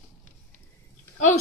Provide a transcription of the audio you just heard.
Oh.